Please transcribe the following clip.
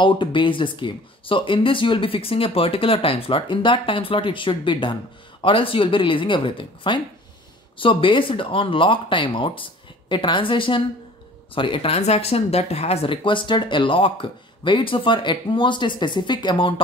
Based scheme. So in this you will be fixing a particular time slot. In that time slot it should be done, or else you will be releasing everything. Fine. So based on lock timeouts, a transaction that has requested a lock waits for at most a specific amount.